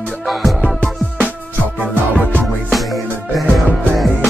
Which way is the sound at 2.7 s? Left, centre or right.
Centre.